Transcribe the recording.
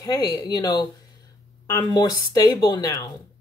Hey, you know, I'm more stable now.